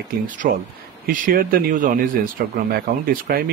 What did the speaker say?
Cycling stroll. He shared the news on his Instagram account, describing